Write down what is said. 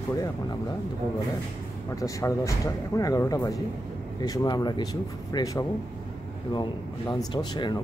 করে এখন আমরা দুপুরবেলায় অর্থাৎ 10:30, এখন 11টা বাজে, এই সময় আমরা কিছু ফ্রেশ হব এবং লাঞ্চটাও সেরে নেব।